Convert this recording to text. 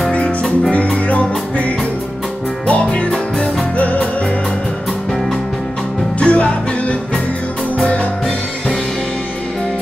Feet 10 feet off the field, walking in Memphis. But do I really feel the way I feel?